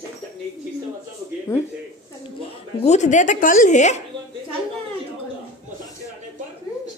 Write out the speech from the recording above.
गूथ दे तो कल है।